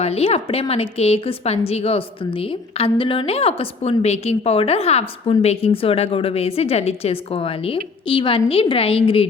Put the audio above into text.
అప్పుడే మన కేక్ స్పంజీగా వస్తుంది. అందులోనే ఒక spoon baking powder, half spoon baking soda కూడా వేసి జల్లించేసుకోవాలి. ఇవన్నీ డ్రై ఇంగ్రీడియంట్స్.